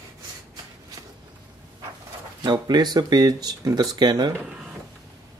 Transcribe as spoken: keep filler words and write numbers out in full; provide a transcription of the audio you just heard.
Now place a page in the scanner.